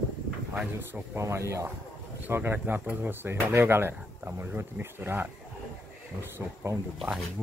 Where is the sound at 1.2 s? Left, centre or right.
Right.